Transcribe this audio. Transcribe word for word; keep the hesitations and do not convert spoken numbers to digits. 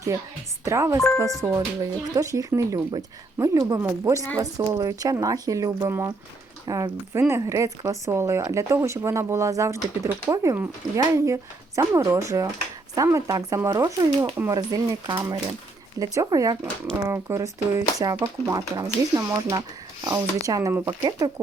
Страви з квасолею. Хто ж їх не любить? Ми любимо борщ з квасолею, чанахи любимо, винегрет з квасолею. А для того, щоб вона була завжди під рукою, я її заморожую. Саме так, заморожую у морозильній камері. Для цього я користуюся вакууматором. Звісно, можна у звичайному пакетику.